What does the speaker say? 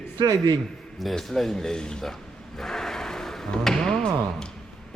슬라이딩. 네, 슬라이딩 레일입니다. 네. 아하.